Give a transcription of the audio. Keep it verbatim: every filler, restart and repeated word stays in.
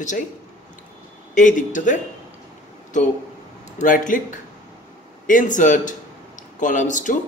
চাই এই দিকটাতে, তো right click, insert columns to.